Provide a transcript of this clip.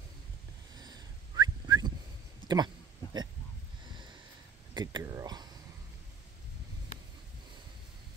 Come on. Good girl.